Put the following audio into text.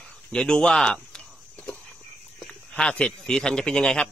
เดี๋ยวดูว่า ถ้าเสร็จสีสันจะเป็นยังไงครับ